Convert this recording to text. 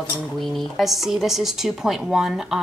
Linguine. I see this is 2.1.